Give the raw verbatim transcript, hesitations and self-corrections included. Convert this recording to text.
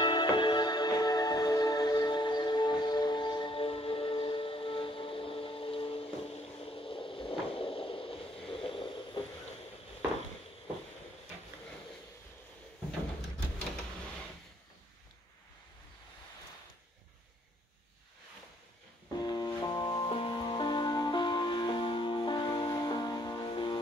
(no speech)